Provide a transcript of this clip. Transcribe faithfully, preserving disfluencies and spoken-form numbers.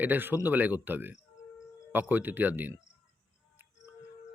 এটা সন্ধ্যেবেলায় করতে হবে, অক্ষয় তৃতীয়ার দিন।